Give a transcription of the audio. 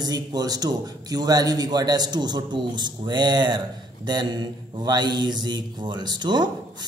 Is equals to q value we got as 2, so 2 square. Then y is equals to